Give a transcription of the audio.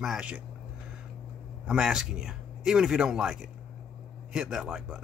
Smash it. I'm asking you, even if you don't like it, hit that like button.